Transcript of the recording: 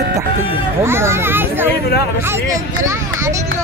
التحتية عمرها ما.